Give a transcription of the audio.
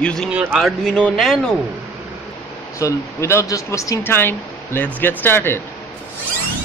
Using your Arduino Nano. So without just wasting time, let's get started.